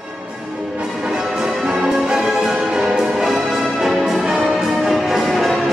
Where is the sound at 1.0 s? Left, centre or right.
Centre.